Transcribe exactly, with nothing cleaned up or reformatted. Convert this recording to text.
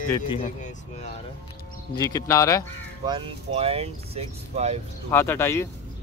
देती है। इसमें आ रहा है जी, कितना आ रहा है? One point six five. हाथ हटाइए।